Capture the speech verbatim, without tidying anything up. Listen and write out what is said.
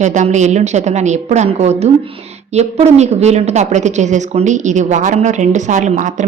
చేద్దాంలే, ఎల్లుండి చేద్దాంలే అని ఎప్పుడు అనుకోవద్దు. ఎప్పుడు మీకు వీలుంటుందో అప్పుడైతే చేసేసుకోండి. ఇది వారంలో రెండు సార్లు మాత్రమే.